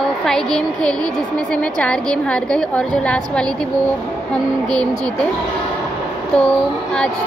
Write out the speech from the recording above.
5 game खेली, जिसमें से मैं 4 गेम हार गई और जो लास्ट वाली थी वो हम गेम जीते। तो आज।